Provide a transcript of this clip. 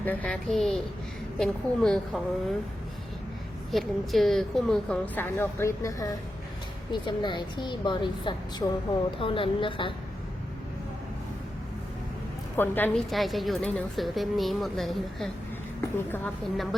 นะคะที่เป็นคู่มือของ เห็ดหลินจือคู่มือของสารออกฤทธิ์นะคะ มีจำหน่ายที่บริษัทชวงโฮเท่านั้นนะคะ ผลการวิจัยจะอยู่ในหนังสือเล่มนี้หมดเลยนะคะ นี่ก็เป็น number